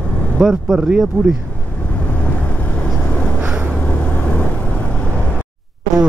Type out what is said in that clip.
बर्फ पड़ रही है पूरी।